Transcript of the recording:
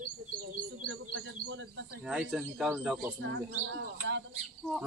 सुप्रिया पप्पाच्यात बोलत बसायचं. आईचं हे काढून टाकू आपण उद्या. हो.